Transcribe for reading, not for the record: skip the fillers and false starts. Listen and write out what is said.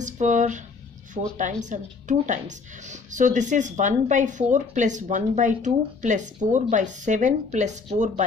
For 4 times and 2 times. So this is 1 by 4 plus 1 by 2 plus 4 by 7 plus 4 by